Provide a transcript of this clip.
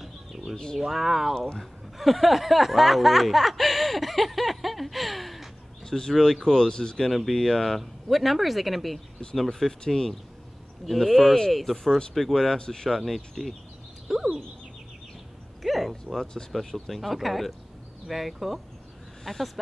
It was wow. Wowee. This is really cool. This is going to be. What number is it going to be? It's number 15. In the first Big White Ass is shot in HD. Ooh. Good. So lots of special things about it. Very cool. I feel special.